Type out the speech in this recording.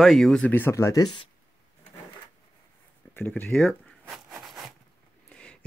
I use would be something like this. If you look at here,